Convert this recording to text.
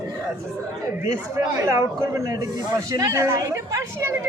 আচ্ছা, best friend বলে out করবেন না, এটা কি পার্সিয়ালিটি? না, এটা পার্সিয়ালিটি।